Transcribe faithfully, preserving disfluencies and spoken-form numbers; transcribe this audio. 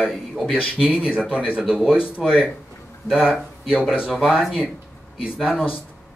Objašnjenje za to nezadovoljstvo je da je obrazovanje i znanost.